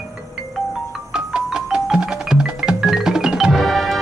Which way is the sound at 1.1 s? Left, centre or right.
Centre.